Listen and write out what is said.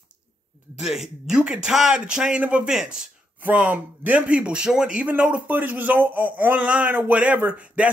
You can tie the chain of events from them people showing, even though the footage was online or whatever, that's